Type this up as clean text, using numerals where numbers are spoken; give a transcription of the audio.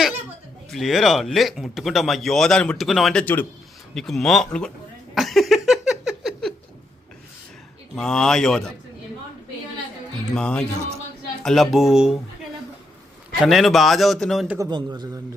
లేరా లే, ముట్టుకుంటా మా యోధాని ముట్టుకున్నావు అంటే చూడు నీకు మా యోధ, మా యోధ అల్లబ్బు. కానీ నేను బాగా చదువుతున్నావు అంటే బంగారు.